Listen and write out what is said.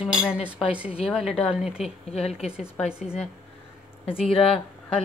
में मैंने स्पाइसेस ये वाले डालने थे, ये हल्के से स्पाइसेस हैं, ज़ीरा,